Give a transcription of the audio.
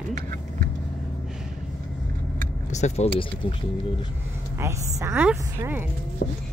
Поставь паузу, если ты ничего не говоришь. I saw a friend.